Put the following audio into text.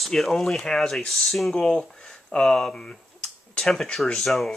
It only has a single temperature zone.